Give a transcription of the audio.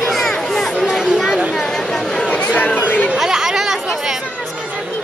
La Ariadna, la canta. Ara les veurem.